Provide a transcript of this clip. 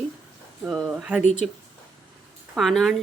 हळदीचे पानं आणले.